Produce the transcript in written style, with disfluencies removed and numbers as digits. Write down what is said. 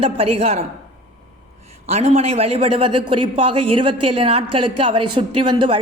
பரிகாரம். அனுமனை வழிபடுவது, குறிப்பாக 27 நாட்களுக்கு அவரை சுற்றி வந்து.